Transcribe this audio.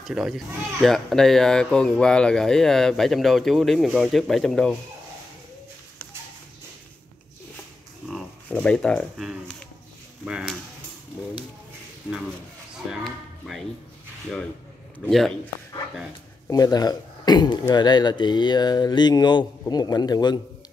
Chứ đổi chứ. Dạ, ở đây cô người qua là gửi 700 đô, chú đếm giùm con trước 700 đô. 1 là 7 tờ. 2 3 4 5 6 7 rồi đúng dạ. 7 tờ. Đúng 7 tờ. Rồi đây là chị Liên Ngô cũng một mạnh thường quân.